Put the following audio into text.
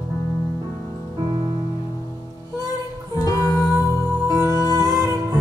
Let it go, let it go.